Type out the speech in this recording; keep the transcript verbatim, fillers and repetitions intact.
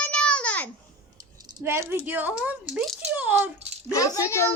Olun. Ve videomuz bitiyor. Abone.